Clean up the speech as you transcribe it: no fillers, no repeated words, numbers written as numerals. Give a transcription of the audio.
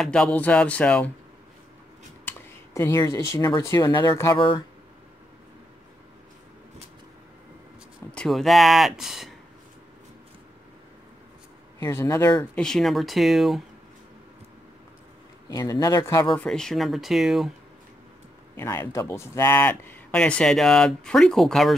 Doubles of, so. Then here's issue number 2, another cover. 2 of that. Here's another issue number 2. And another cover for issue number 2. And I have doubles of that. Like I said, pretty cool covers.